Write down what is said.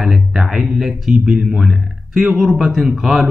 على التعلة بالمنى. في غربة قالوا.